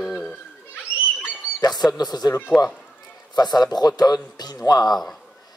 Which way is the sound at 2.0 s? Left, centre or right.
Left.